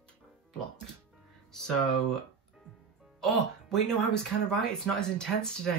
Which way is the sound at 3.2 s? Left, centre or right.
Centre.